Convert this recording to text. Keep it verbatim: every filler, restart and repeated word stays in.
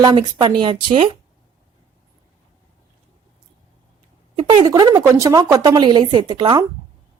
நல்லா மிக்ஸ் பண்ணியாச்சு. இப்போ இது கூட நம்ம கொஞ்சமாக கொத்தமல்லி இலை சேர்த்துக்கலாம்.